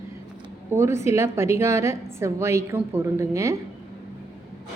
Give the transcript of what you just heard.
ஒரு சில பரிகார செவ்வாய்க்கும் பொருந்துங்க.